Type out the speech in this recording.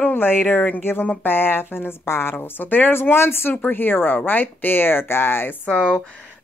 Later and give him a bath in his bottle. So there's one superhero right there, guys. So